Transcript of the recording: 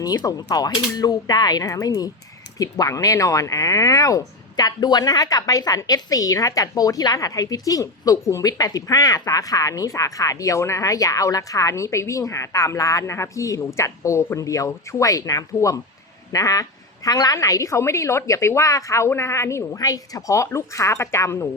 นี้ส่งต่อให้รุ่นลูกได้นะคะ ไม่มีผิดหวังแน่นอน อ้าว จัดด่วนนะคะ กับไบสัน S4 นะคะ จัดโปรที่ร้านหาไทยฟิชชิ่งสุขุมวิท 85 สาขานี้สาขาเดียวนะคะ อย่าเอาราคานี้ไปวิ่งหาตามร้านนะคะ พี่หนูจัดโปรคนเดียวช่วยน้ำท่วมนะคะ ทางร้านไหนที่เขาไม่ได้ลดอย่าไปว่าเขานะคะ อันนี้หนูให้เฉพาะลูกค้าประจำหนู